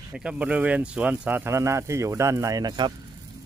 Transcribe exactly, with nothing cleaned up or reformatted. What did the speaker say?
นี่ครับบริเวณสวนสาธารณะที่อยู่ด้านในนะครับ